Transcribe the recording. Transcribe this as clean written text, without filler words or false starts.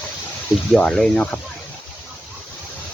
สุดยอดเลยเนาะครับ